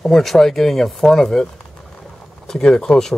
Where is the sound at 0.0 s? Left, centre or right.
Centre.